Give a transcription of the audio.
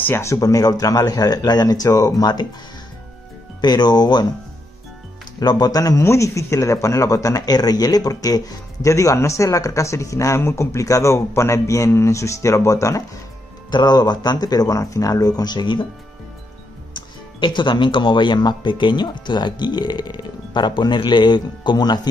Sea super mega ultra mal, la hayan hecho mate. Pero bueno, los botones muy difíciles de poner, los botones R y L, porque ya digo, al no ser la carcasa original es muy complicado poner bien en su sitio los botones. He tardado bastante, pero bueno, al final lo he conseguido. Esto también, como veis, es más pequeño, esto de aquí, para ponerle como una